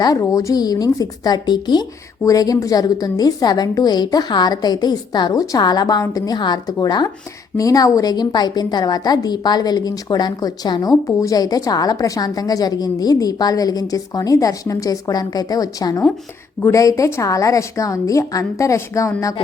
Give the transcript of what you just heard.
రోజు ఈవినింగ్ 6:30కి ఊరేగింపు జరుగుతుంది. 7 to 8 హారతి అయితే ఇస్తారు. చాలా బాగుంటుంది హారతి కూడా. నేను ఆ ఊరేగింపు అయిపోయిన తర్వాత దీపాలు వెలిగించుకోవడానికి వచ్చాను. పూజ అయితే చాలా ప్రశాంతంగా జరిగింది. దీపాలు వెలిగించేసుకొని దర్శనం చేసుకోవడానికి అయితే వచ్చాను. గుడి అయితే చాలా రష్గా ఉంది. అంత రష్గా ఉన్నా.